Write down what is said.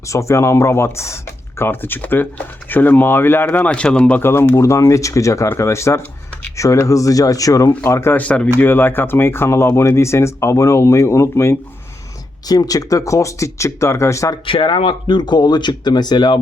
Sofyan Amrabat kartı çıktı. Şöyle mavilerden açalım bakalım buradan ne çıkacak arkadaşlar. Şöyle hızlıca açıyorum. Arkadaşlar, videoya like atmayı, kanala abone değilseniz abone olmayı unutmayın. Kim çıktı? Kostic çıktı arkadaşlar. Kerem Aktürkoğlu çıktı mesela.